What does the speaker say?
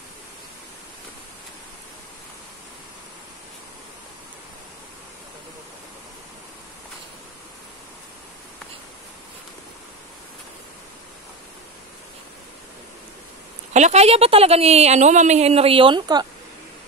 Hala, kaya ba talaga ni ano, Mami Henry yun?